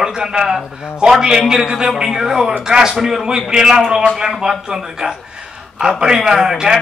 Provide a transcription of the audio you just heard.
அவளுக்கு அந்த ஹோட்டல் எங்கே இருக்குது அப்படிங்கிறத ஒரு கிராஸ் பண்ணி வரும்போது இப்படியெல்லாம் ஒரு ஹோட்டலான்னு பார்த்துட்டு வந்திருக்கா. அப்புறம் இவன்.